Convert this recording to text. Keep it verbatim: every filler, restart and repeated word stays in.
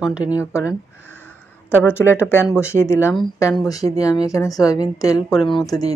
Continue করেন। তারপর চুলে একটা প্যান বসিয়ে দিলাম। প্যান বসিয়ে দিয়ে আমি এখানে সয়াবিন তেল পরিমাণ মতো দিয়ে।